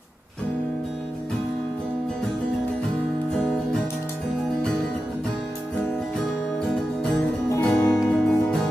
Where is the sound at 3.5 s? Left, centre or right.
Centre.